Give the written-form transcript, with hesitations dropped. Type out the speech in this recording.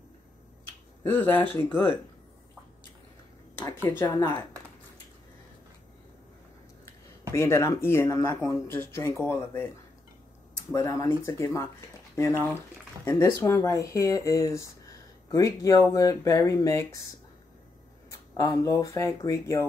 This is actually good. I kid y'all not. Being that I'm eating, I'm not going to just drink all of it. But I need to get my, you know. And this one right here is Greek yogurt berry mix. Low-fat Greek yogurt.